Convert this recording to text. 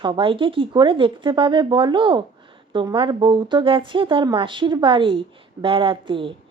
সবাইকে কি করে দেখতে পাবে বলো? তোমার বউ তো গেছে তার মাসির বাড়ি বেড়াতে।